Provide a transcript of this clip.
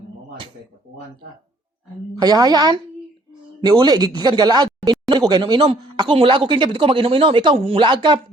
Haya-hayaan. Ni uli gikan galaag inom ko gainom-inom. Ako mula ako kin di ko mag-inom-inom. Ikaw mulaag ka.